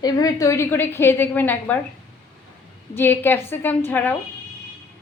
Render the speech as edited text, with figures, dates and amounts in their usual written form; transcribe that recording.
এইভাবে তৈরি করে খেয়ে দেখবেন একবার, যে ক্যাপসিকাম ছাড়াও।